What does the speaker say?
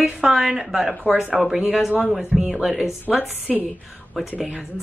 Be fun, but of course I will bring you guys along with me. Let's see what today has in